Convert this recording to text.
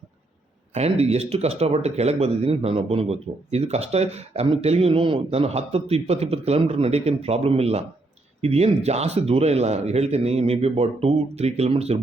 And ಎಷ್ಟು ಕಷ್ಟಪಟ್ಟು ಕೆಳಗೆ ಬಂದಿದ್ದೀನಿ ನಾನೊಬ್ಬನಿಗೆ ಗೊತ್ತು. ಇದು ಕಷ್ಟ. I mean telling you, no, ನಾನು 10 10 20 20 ಕಿಲೋಮೀಟ್ರ್ ನಡೆಯೋಕ್ಕೇನು ಪ್ರಾಬ್ಲಮ್ ಇಲ್ಲ. ಇದು ಏನು ಜಾಸ್ತಿ ದೂರ ಇಲ್ಲ, ಹೇಳ್ತೀನಿ, maybe about 2-3 kilometers.